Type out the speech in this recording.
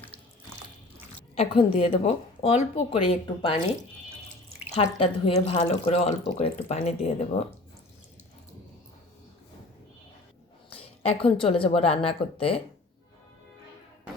এখন দিয়ে দেবো অল্প করে একটু পানি। হাতটা ধুয়ে ভালো করে অল্প করে একটু পানি দিয়ে দেব। এখন চলে যাব রান্না করতে।